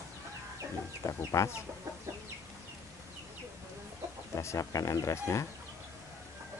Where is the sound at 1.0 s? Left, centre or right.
Left.